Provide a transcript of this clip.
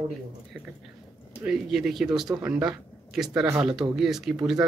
ये देखिए दोस्तों अंडा किस तरह हालत होगी इसकी, पूरी तरह।